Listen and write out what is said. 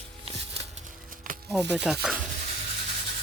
Oby tak.